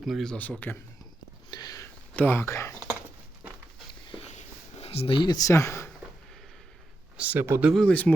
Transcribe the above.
Нові засоки. Так. Здається, все подивились.